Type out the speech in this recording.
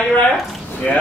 Uriah? Yeah.